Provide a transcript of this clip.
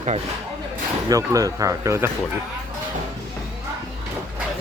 ค่ะ ยกเลิกค่ะ เจอแต่ฝน